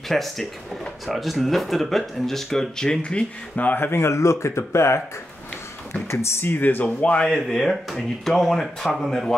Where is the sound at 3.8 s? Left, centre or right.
Left.